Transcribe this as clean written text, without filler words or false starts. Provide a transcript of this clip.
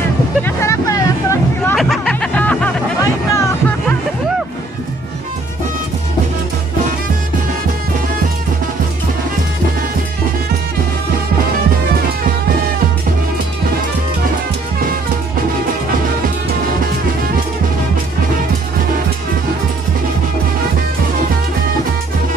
Ya será para la próxima. Ay, no. Ay, no.